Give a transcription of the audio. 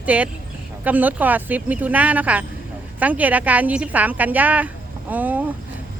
7กำหนดคลอด10มิถุนายนเนาะค่ะ สังเกตอาการ 23 กันยาอ๋อ